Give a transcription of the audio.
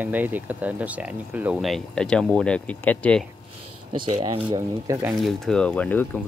Đây thì có thể nó sẽ những cái lụ này để cho mua được cái cá trê, nó sẽ ăn vào những thức ăn dư thừa và nước cũng.